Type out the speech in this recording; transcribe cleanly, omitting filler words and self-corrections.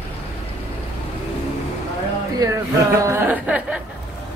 Beautiful.